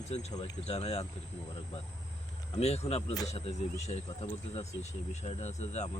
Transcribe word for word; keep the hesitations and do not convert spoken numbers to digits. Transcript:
সবাইকে জানাই আন্তরিক মোবারকবাদ। আমি এখন আপনাদের সাথে যে বিষয়ে কথা বলতে চাচ্ছি সেই বিষয়টা হচ্ছে যে আমাদের।